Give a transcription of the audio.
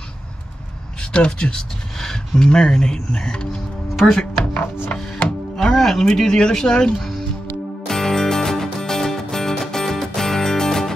Stuff just marinating there. Perfect. All right, let me do the other side.